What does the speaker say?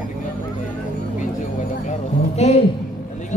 Okay.